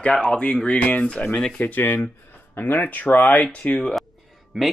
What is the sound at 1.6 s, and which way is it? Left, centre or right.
Speech, left.